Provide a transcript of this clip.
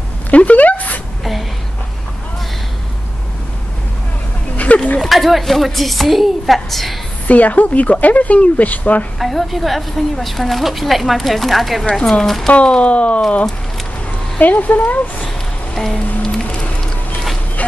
Anything else? I don't know what to say, but... See, I hope you got everything you wished for. I hope you got everything you wished for, and I hope you like my present. I give her a 10. Oh. Anything else?